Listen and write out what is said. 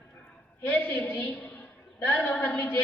હે શિવજી, દર વખતની જેમ.